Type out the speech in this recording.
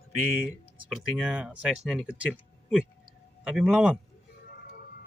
Tapi sepertinya size-nya ini kecil. Wih, tapi melawan.